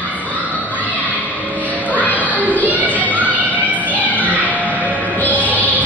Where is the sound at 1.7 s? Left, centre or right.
Right.